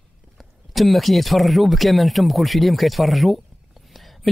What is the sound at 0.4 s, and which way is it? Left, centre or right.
Speech, centre.